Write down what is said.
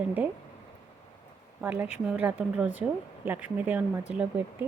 అండి. వరలక్ష్మి వ్రతం రోజు లక్ష్మీదేవిని మధ్యలో పెట్టి.